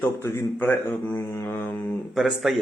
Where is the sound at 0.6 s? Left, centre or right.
Left.